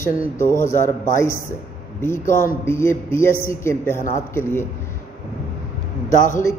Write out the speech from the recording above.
2022 BCom, BA, BSc के इम्तिहानात के लिए दाखिले।